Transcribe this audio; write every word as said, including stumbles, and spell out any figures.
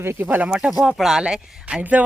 की भला मोठा भोपळा आलाय आणि जवळ.